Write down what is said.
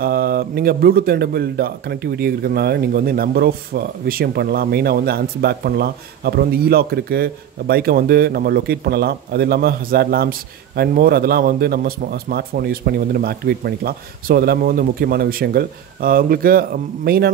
நீங்கள் Bluetooth enabled connectivity இருக்கிறதுனால நீங்கள் வந்து நம்பர் ஆஃப் விஷயம் பண்ணலாம். மெயினாக வந்து ஆன்சர் பேக் பண்ணலாம். அப்புறம் வந்து இலாக் இருக்குது, பைக்கை வந்து நம்ம லொக்கேட் பண்ணலாம். அது இல்லாமல் hazard lamps and more அதெல்லாம் வந்து நம்ம smart phone use பண்ணி வந்து நம்ம ஆக்டிவேட் பண்ணிக்கலாம். ஸோ அதெல்லாமே வந்து முக்கியமான விஷயங்கள். உங்களுக்கு மெயினான.